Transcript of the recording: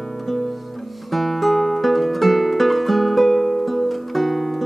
(no speech)